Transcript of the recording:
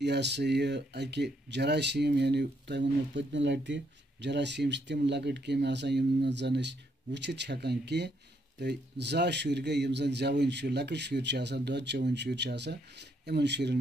یہِ ہسا یہِ اَکہِ جراثیٖم، یعنی تۄہہِ ووٚنمو پٔتمہِ لَٹہِ تہِ، جراثیٖم چھِ تِم لۄکٕٹۍ کیٚمۍ آسان یِم نہٕ زَن أسۍ وٕچھِتھ چھِ ہٮ۪کان کینٛہہ۔ تہٕ زا شُرۍ گٔے یِم زَن زٮ۪وٕنۍ شُرۍ، لۄکٕٹۍ شُرۍ چھِ آسان، دۄد چٮ۪وٕنۍ شُرۍ چھِ آسان، یِمَن شُرٮ۪ن۔